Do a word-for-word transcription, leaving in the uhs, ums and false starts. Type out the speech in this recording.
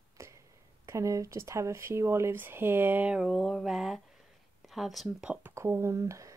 Kind of just have a few olives here, or uh, have some popcorn.